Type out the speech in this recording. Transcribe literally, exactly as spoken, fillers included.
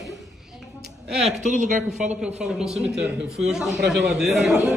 É, que todo lugar que eu falo, que eu falo que é um cemitério. Eu fui hoje comprar geladeira.